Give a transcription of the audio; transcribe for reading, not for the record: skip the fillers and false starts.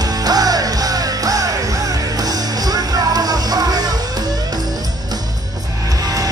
Hey, hey, hey, sitting down on the fire.